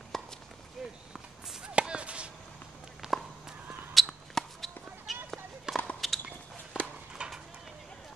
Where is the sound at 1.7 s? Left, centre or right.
Right.